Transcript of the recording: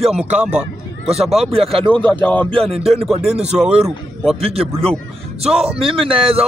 Mkamba kwa sababu ya Kalonzo atawaambia nendeni kwa Dennis Waweru wapige block. So mimi naweza.